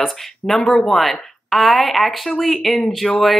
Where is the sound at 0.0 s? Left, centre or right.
Centre.